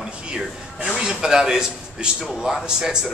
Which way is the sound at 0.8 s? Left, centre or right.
Centre.